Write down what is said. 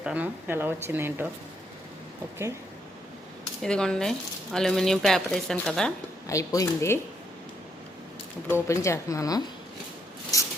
ఎలా వచ్చింది ఏంటో. ఓకే, ఇదిగోండి అల్యూమినియం పేపర్ వేసాను కదా, అయిపోయింది. ఇప్పుడు ఓపెన్ చేస్తున్నాను.